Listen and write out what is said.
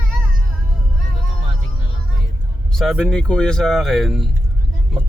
Automatic na lang kayo. Sabi ni Kuya sa akin,